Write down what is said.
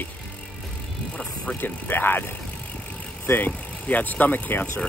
What a freaking bad thing. He had stomach cancer.